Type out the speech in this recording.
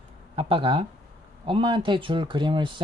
아빠가 엄마한테 줄 그림을 시작.